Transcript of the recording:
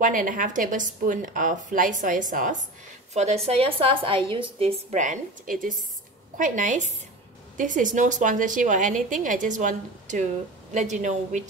1.5 tablespoon of light soy sauce. For the soy sauce, I use this brand. It is quite nice. This is no sponsorship or anything. I just want to let you know which